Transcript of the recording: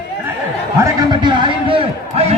Arakkampatti 5.